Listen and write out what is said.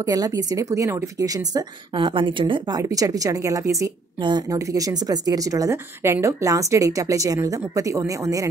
കേരള PSCയുടെ പുതിയ നോട്ടിഫിക്കേഷൻസ് വന്നിട്ടുണ്ട്. അപ്പോൾ അടുപ്പിച്ചടുപ്പിച്ചാണ് കേരള PSC notifications പ്രസിദ്ധീകരിച്ചിട്ടുള്ളത്. രണ്ടും last date apply ചെയ്യാനുള്ളത് 31/1.